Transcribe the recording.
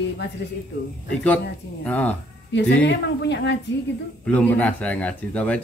Majelis itu? Ikut. Ngajinya. Biasanya emang punya ngaji gitu? Belum pernah saya ngaji, tapi.